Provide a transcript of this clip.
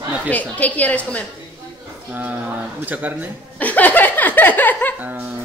Una fiesta. ¿Qué quieres comer? Mucha carne.